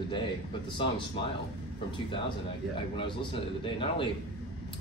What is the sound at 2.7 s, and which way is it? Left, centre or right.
Speech, centre.